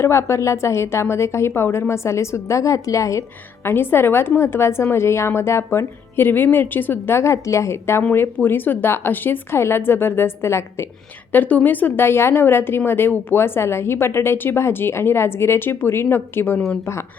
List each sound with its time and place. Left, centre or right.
0.0 s a woman's voice: left
7.2 s a woman's voice: left
11.3 s a woman's voice: left